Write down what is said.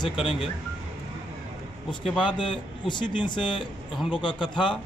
से करेंगे। उसके बाद उसी दिन से हम लोग का कथा।